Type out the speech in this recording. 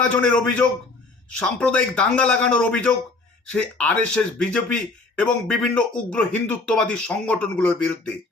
বিভাজনের অভিযোগ, সাম্প্রদায়িক দাঙ্গা লাগানোর অভিযোগ সেই আরএসএস, বিজেপি এবং বিভিন্ন উগ্র হিন্দুত্ববাদী সংগঠনগুলোর বিরুদ্ধে।